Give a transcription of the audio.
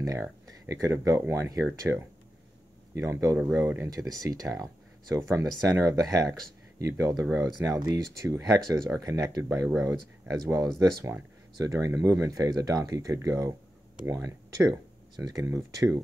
There. It could have built one here too. You don't build a road into the C tile. So from the center of the hex, you build the roads. Now these two hexes are connected by roads as well as this one. So during the movement phase, a donkey could go 1, 2. So it can move 2.